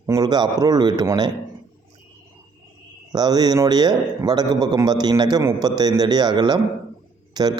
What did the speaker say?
உங்களுக்கு அப்ரூவல் வீட்டுமனை. அதாவது இதனுடைய வடக்கு பக்கம் பார்த்தீங்கன்னாக்கா 35 அடி அகலம், தெற்கு.